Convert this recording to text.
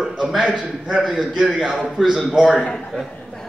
Imagine having a getting out of prison party.